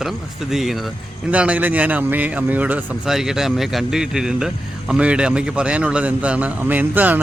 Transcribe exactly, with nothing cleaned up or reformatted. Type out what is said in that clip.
സ്ഥിതി ചെയ്യുന്നത്. എന്താണെങ്കിലും ഞാൻ അമ്മയെ അമ്മയോട് സംസാരിക്കട്ടെ. അമ്മയെ കണ്ടു കിട്ടിയിട്ടുണ്ട്. അമ്മയുടെ അമ്മയ്ക്ക് പറയാനുള്ളത് എന്താണ്? അമ്മ എന്താണ്?